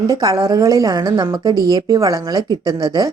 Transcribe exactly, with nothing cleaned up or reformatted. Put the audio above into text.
രണ്ട് കളറുകളിലാണ് നമുക്ക് D A P വളങ്ങൾ കിട്ടുന്നത്.